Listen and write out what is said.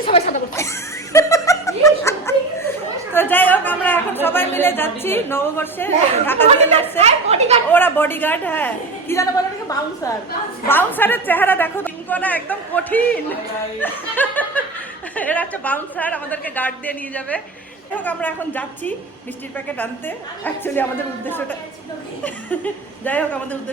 সবাই সাদা করছে। তো যাই হোক, আমরা এখন সবাই মিলে যাচ্ছি নববর্ষে ঢাকা জুয়েলার্সে। ওরা বডিগার্ড, হ্যাঁ, কি জানো বলো ওটাকে, বাউন্সার। বাউন্সারের চেহারা দেখো, করা একদম কঠিন। এরা হচ্ছে বাউন্সার, আমাদেরকে গার্ড দিয়ে নিয়ে যাবে। যাই হোক, আমরা এখন যাচ্ছি মিষ্টির প্যাকেট আনতে। অ্যাকচুয়ালি আমাদের উদ্দেশ্যটা, যাই হোক, আমাদের উদ্দেশ্য।